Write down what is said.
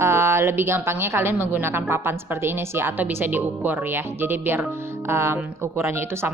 Lebih gampangnya kalian menggunakan papan seperti ini sih, atau bisa diukur ya. Jadi biar ukurannya itu sama.